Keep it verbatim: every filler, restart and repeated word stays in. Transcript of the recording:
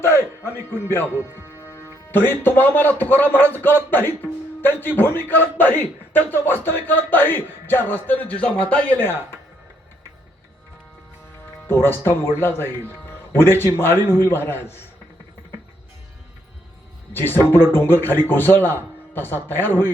आहे, आम्ही कुणबी आहोत. तरी तुम्हाला मला तुकाराम महाराज कळत नाहीत, त्यांची भूमी कळत नाही, त्यांचं वास्तव्य कळत नाही. ज्या रस्त्याने जिजामाता गेल्या तो रस्ता मोडला जाईल, उद्याची माळीण होईल महाराज. जी संपूर्ण डोंगर खाली कोसळला तसा तयार होईल.